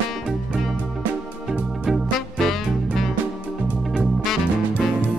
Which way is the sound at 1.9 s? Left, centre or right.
Centre.